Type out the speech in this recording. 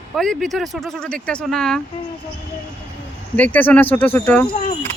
ওই যে ভিতরে ছোট ছোট দেখতেছো না? দেখতেছো না ছোট ছোট?